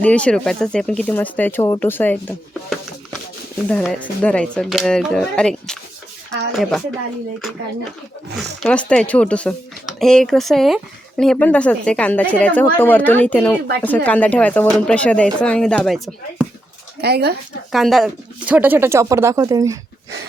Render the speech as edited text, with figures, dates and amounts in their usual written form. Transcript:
150 रुपयाचंच आहे, पण किती मस्त आहे, छोटूसं आहे एकदम. धरायचं धरायचं गर गर. अरे हे पा, मस्त आहे छोटूसं. हे कसं आहे आणि हे पण तसंच आहे, कांदा चिरायचं फक्त वरतून इथे ना असं कांदा ठेवायचा, वरून प्रेशर द्यायचं आणि दाबायचं. काय ग? कांदा छोटा छोटा चॉपर दाखवते मी.